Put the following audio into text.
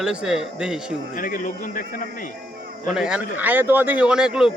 লইছে দেখি শিউরে। এখানে কি লোকজন দেখছেন আপনি? মানে আয়ে তো দেখি অনেক লোক।